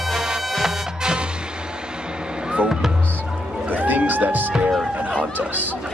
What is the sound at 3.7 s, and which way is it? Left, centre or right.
Music, right.